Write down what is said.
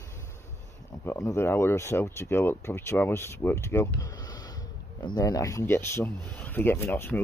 I've got another hour or so to go, probably 2 hours work to go, and then I can get some forget-me-nots moved.